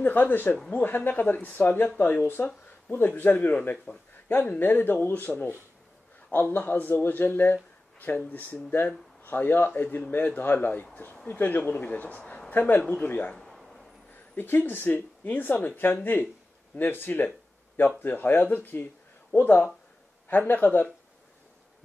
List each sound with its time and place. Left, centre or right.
0.0 s speech: left
3.7 s speech: centre
4.3 s speech: left
13.3 s a sound: centre
14.3 s speech: left